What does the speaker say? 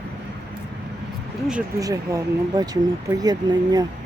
Дуже-дуже гарно. Бачимо поєднання.